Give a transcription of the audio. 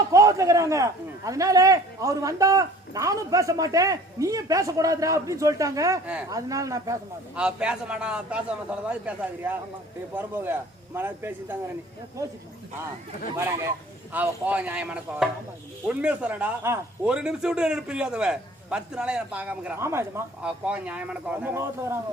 கோவத்துல இருக்கிறாங்க. அதனால அவர் வந்தா நானும் பேச மாட்டேன், நீயும் பேசக்கூடாதுடா அப்படின்னு சொல்லிட்டாங்க. அதனால நான் பேச மாட்டேன். அவ பேச மாட்டான், பேச சொல்றதா பேசாதிரியா? நீ புறம்போக மன பேசி தாங்க நீ. பேசிட்டேன். வராங்க. அவ கோவம் நியாயமான கோவம். உண்மையை சொல்றடா, ஒரு நிமிஷம் விட்டு எனக்கு பிரியாதவ 10 நாளா என்ன பார்க்காம இருக்கிறான். ஆமா எஜமா. அவ கோவம் நியாயமான கோவம் தானே. ரொம்ப கோவத்துல இருக்கிறாங்க.